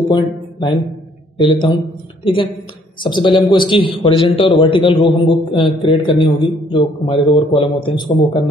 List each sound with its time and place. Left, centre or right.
0.1 s a man's voice: centre